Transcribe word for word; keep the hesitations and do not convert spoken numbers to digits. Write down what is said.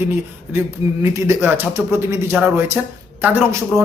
নীতি ছাত্র প্রতিনিধি যারা রয়েছেন তাদের অংশগ্রহণ।